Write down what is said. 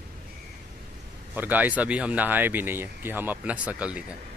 और गाइस अभी हम नहाए भी नहीं है कि हम अपना शकल दिखाएं।